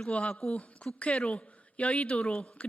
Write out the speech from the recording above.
불구하고 국회로, 여의도로.